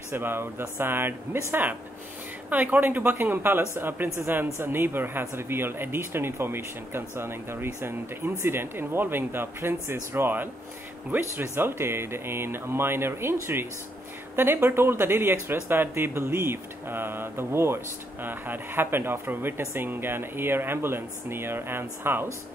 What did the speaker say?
About the sad mishap. According to Buckingham Palace, Princess Anne's neighbor has revealed additional information concerning the recent incident involving the Princess Royal, which resulted in minor injuries. The neighbor told the Daily Express that they believed the worst had happened after witnessing an air ambulance near Anne's house.